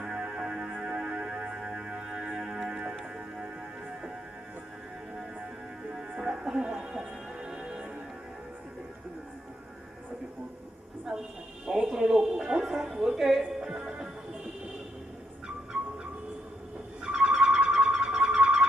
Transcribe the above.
సంవత్సరంలోపు. అవును sir. Okay.